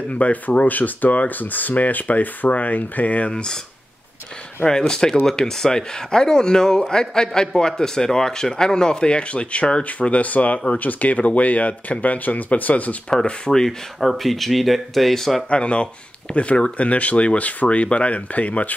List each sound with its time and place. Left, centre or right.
0.1 s speech: left
4.6 s speech: centre; by 12.9 s left
13.1 s speech: centre
13.9 s speech: centre
15.5 s speech: left